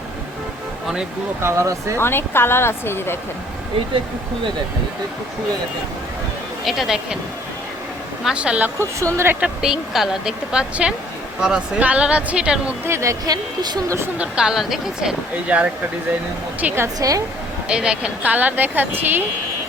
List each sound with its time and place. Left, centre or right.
1.4 s speech: right
2.0 s speech: left
6.7 s speech: centre
8.2 s speech: centre
9.0 s speech: right
9.4 s speech: centre
12.8 s speech: right
13.2 s a woman's voice: right
13.8 s speech: right
14.2 s speech: centre
15.4 s speech: centre
17.0 s a woman's voice: right
17.7 s speech: centre